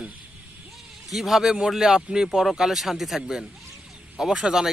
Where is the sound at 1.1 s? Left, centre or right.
Centre.